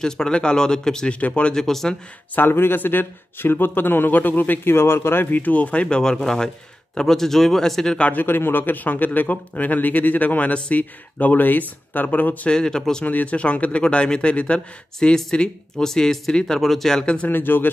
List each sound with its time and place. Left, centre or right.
0.0 s speech: centre
1.2 s speech: left
1.5 s speech: centre
2.3 s speech: left
4.7 s speech: left
5.4 s speech: left
8.1 s speech: left
12.4 s speech: centre
13.0 s speech: left
15.0 s speech: centre
17.0 s speech: left
17.3 s speech: left